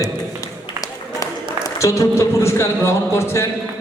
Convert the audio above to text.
চতুর্থ পুরস্কার গ্রহণ করছেন।